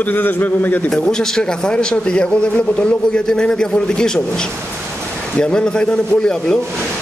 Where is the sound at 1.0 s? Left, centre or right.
Centre.